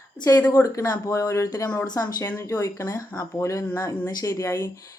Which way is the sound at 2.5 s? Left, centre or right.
Left.